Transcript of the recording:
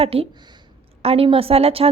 आणि मसाला छान.